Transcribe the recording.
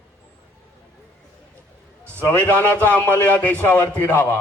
संविधानाचा अंमल या देशावरती राहावा.